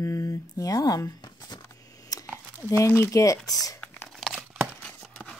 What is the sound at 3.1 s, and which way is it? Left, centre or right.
Speech, left.